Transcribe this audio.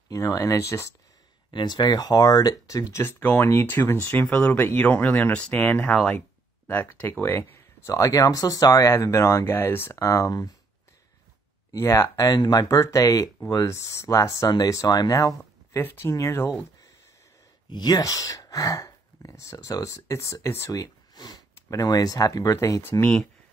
You know, and it's very hard to just go on YouTube and stream for a little bit. You don't really understand how, like, that could take away. So, again, I'm so sorry I haven't been on, guys. Yeah, and my birthday was last Sunday, so I'm now 15 years old. Yes! So it's sweet. But anyways, happy birthday to me.